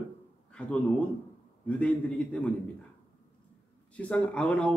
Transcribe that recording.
가둬놓은 유대인들이기 때문입니다. 실상 99